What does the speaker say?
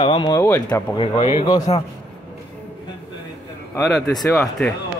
Vamos de vuelta, porque cualquier cosa. Ahora te cebaste.